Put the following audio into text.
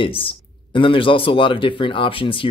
is. And then there's also a lot of different options here.